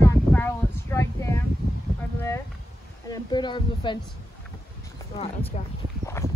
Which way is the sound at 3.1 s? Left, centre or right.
Centre.